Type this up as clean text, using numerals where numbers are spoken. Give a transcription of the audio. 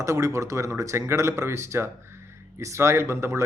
വാർത്ത കൂടി പുറത്തു വരുന്നുണ്ട്. ചെങ്കടലിൽ പ്രവേശിച്ച ഇസ്രായേൽ ബന്ധമുള്ള